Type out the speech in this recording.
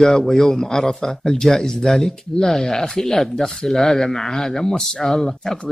ويوم عرفة، هل جائز ذلك؟ لا يا أخي، لا تدخل هذا مع هذا، موسع الله. تقضي.